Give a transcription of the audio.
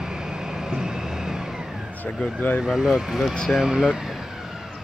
It's a good driver. Look, look, Sam, look.